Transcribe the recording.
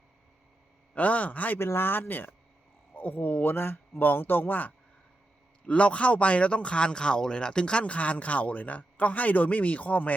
เออ ให้เป็นล้านเนี่ย โอ้โหนะบอกตรงว่า เราเข้าไปเราต้องคานเข่าเลยนะถึงขั้นคานเข่าเลยนะก็ให้โดยไม่มีข้อแม้